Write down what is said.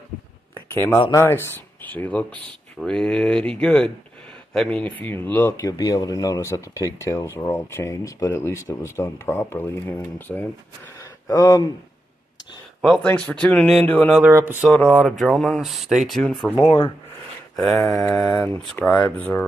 It came out nice. She looks pretty good. I mean, if you look, you'll be able to notice that the pigtails are all changed, but at least it was done properly, you know what I'm saying? Well, thanks for tuning in to another episode of Autodroma. Stay tuned for more. And scribes are